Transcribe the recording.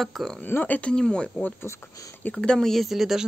Но это не мой отпуск. И когда мы ездили даже